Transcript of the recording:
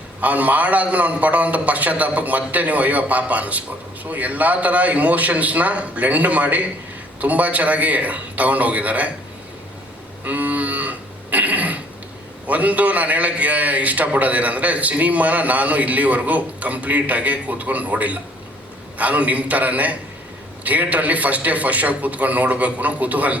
ಅವ್ನು ಮಾಡಾದ್ಮೇಲೆ ಅವ್ನು ಪಡೋವಂಥ ಪಶ್ಚಾತ್ತಾಪಕ್ಕೆ ಮತ್ತೆ ನೀವು ಅಯ್ಯೋ ಪಾಪ ಅನ್ನಿಸ್ಬೋದು. ಸೊ ಎಲ್ಲ ಥರ ಇಮೋಷನ್ಸ್ನ ಬ್ಲೆಂಡ್ ಮಾಡಿ ತುಂಬ ಚೆನ್ನಾಗಿ ತಗೊಂಡೋಗಿದ್ದಾರೆ. ಒಂದು ನಾನು ಹೇಳೋಕ್ಕೆ ಇಷ್ಟಪಡೋದೇನೆಂದರೆ, ಸಿನಿಮಾನ ನಾನು ಇಲ್ಲಿವರೆಗೂ ಕಂಪ್ಲೀಟಾಗಿ ಕೂತ್ಕೊಂಡು ನೋಡಿಲ್ಲ. ನಾನು ನಿಮ್ಮ ಥರನೇ ಥಿಯೇಟ್ರಲ್ಲಿ first day first show ಕೂತ್ಕೊಂಡು ನೋಡಬೇಕು ಅನ್ನೋ ಕುತೂಹಲ.